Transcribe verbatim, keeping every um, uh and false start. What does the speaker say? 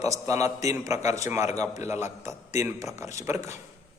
असताना तीन प्रकारचे मार्ग आपल्याला लागतात, तीन प्रकारचे बरं का.